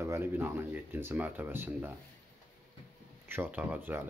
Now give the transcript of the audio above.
Mərtəbəli binanın 7-ci mərtəbəsində iki otağa düzəlib.